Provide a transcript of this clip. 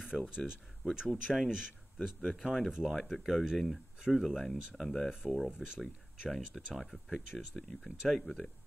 Filters, which will change the kind of light that goes in through the lens and therefore obviously change the type of pictures that you can take with it.